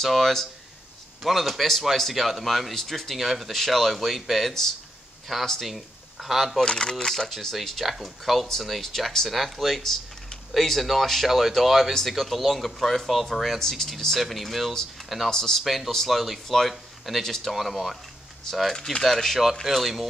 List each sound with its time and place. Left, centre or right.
0.0 s speech: centre
6.6 s speech: left; by 14.7 s centre
15.2 s speech: centre
15.6 s speech: centre
15.9 s speech: centre
17.5 s speech: centre
18.8 s speech: centre
19.0 s speech: centre